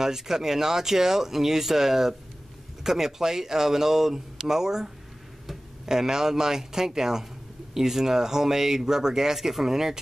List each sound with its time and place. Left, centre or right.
0.0 s speech: centre